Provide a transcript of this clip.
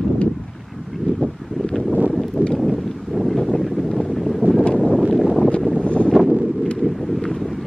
(no speech)